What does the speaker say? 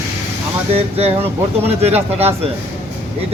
আমাদের যে এখন বর্তমানে যে রাস্তাটা আছে।